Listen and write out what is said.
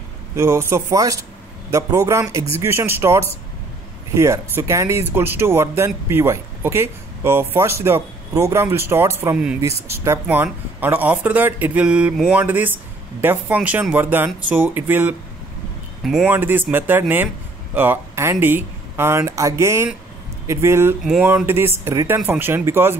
So first the program execution starts here. So candy is equals to Vardhan py. Okay, first the program will start from this step 1, and after that it will move on to this def function Vardhan. So it will move on to this method name Andy, and again it will move on to this return function, because